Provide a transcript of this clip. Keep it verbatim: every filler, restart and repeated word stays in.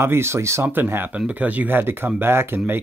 Obviously something happened because you had to come back and make